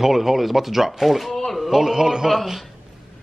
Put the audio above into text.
Hold it, hold it. It's about to drop. Hold it. Hold it, hold it, hold it.